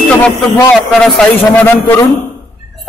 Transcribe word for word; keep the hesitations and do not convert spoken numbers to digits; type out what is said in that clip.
বক্তব্য, আপনারা স্থায়ী সমাধান করুন।